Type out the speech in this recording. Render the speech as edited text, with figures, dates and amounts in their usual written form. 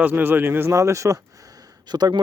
Раз ми взагалі не знали, що так.